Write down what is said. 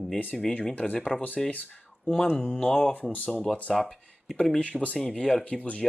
Nesse vídeo vim trazer para vocês uma nova função do WhatsApp que permite que você envie arquivos de